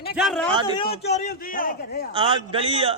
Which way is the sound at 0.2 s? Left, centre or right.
Centre.